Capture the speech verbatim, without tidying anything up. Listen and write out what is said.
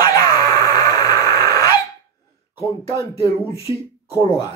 Con tante luci colorate.